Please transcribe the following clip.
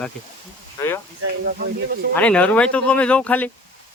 બાકી જોયો? આની નરવાઈ તો તમે જોવ ખાલી.